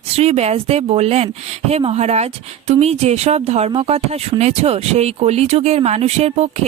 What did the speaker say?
শ্রী ব্যাসদেব বললেন, হে মহারাজ, তুমি যেসব ধর্মকথা শুনেছ সেই কলিযুগের মানুষের পক্ষে